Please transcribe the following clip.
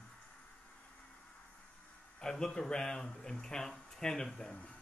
I look around and count 10 of them.